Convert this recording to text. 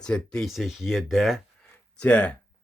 Тисяч ЄД. Це.